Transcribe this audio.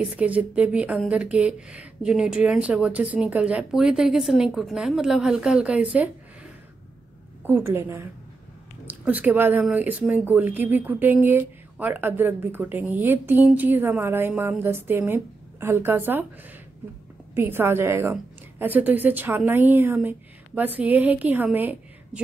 इसके जितने भी अंदर के जो न्यूट्रिएंट्स है वो अच्छे से निकल जाए। पूरी तरीके से नहीं कूटना है, मतलब हल्का हल्का इसे कूट लेना है। उसके बाद हम लोग इसमें गोलकी भी कूटेंगे और अदरक भी कूटेंगे। ये तीन चीज़ हमारा इमाम दस्ते में हल्का सा पीसा जाएगा। ऐसे तो इसे छानना ही है हमें, बस ये है कि हमें जो